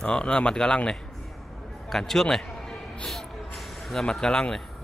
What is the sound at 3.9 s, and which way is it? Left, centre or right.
Speech, centre.